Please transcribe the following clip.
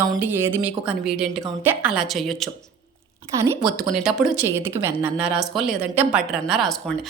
ఉండి ఏది మీకు కన్వీనియంట్గా ఉంటే అలా చేయొచ్చు. కానీ ఒత్తుకునేటప్పుడు చేతికి వెన్నన్నా రాసుకోవాలి, లేదంటే బటర్ అన్నా రాసుకోండి.